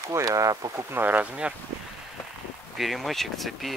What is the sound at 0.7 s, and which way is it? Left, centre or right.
Speech, right.